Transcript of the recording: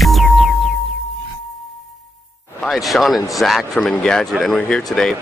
Hi, it's Sean and Zach from Engadget, and we're here today